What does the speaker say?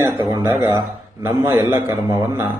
ತಗೊಂಡಾಗ ನಮ್ಮ ಎಲ್ಲ ಕರ್ಮವನ್ನು.